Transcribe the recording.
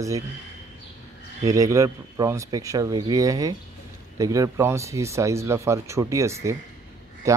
ही regular प्रॉन्सपेक्षा वेगळी आहे. Regular prawns ही साईजला फार छोटी असते. त्या.